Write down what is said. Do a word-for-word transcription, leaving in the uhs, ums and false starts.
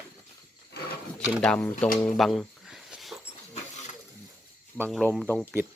ชิ้นดำตรงบัง บังลมตรงปิด